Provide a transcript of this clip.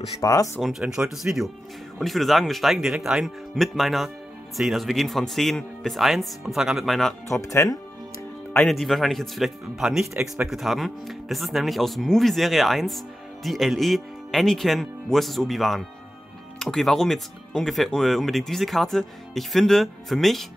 Spaß und enjoyt das Video. Und ich würde sagen, wir steigen direkt ein mit meiner 10. Also wir gehen von 10 bis 1 und fangen an mit meiner Top 10. Eine, die wahrscheinlich jetzt vielleicht ein paar nicht expected haben. Das ist nämlich aus Movie Serie 1 die LE Anakin vs. Obi-Wan. Okay, warum jetzt ungefähr unbedingt diese Karte? Ich finde, für mich